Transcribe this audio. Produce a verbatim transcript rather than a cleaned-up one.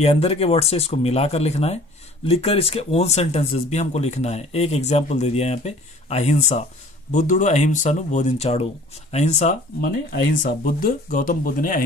ये अंदर के वर्ड से इसको मिलाकर लिखना है, लिखकर इसके ओन सेंटेंसेस भी हमको लिखना है। एक एग्जाम्पल दे दिया यहाँ पे, अहिंसा, బుద్ధుడు అహింసను బోధించాడు। अहिंसा माने अहिंसा, बुद्ध गौतम बुद्ध ने।